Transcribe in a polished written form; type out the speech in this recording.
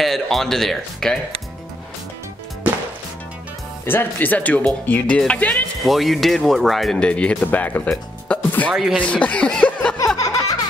Head onto there, okay? Is that doable? You did. I did it! Well, you did what Ryden did. You hit the back of it. Why are you handing me?